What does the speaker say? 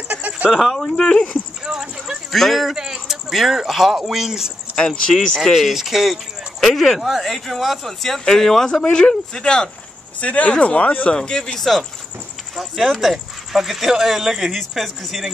Is that a hot wing, dirty? Beer, hot wings, and cheesecake. And cheesecake. Adrian. What? Adrian wants one. Siéntate. Adrian wants some, Adrian? Sit down. Sit down. Adrian wants some. Give you some. Siéntate. Pa que tío, hey, look at, he's pissed because he didn't.